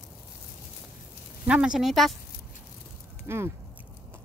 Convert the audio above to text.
Nga mansanitas.